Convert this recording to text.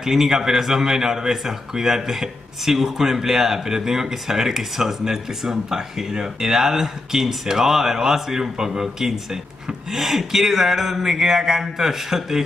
Clínica, pero sos menor, besos, cuídate. Sí, busco una empleada, pero tengo que saber que sos, no, este es un pajero. Edad, 15, vamos a ver, vamos a subir un poco, 15. ¿Quieres saber dónde queda Canto? Yo te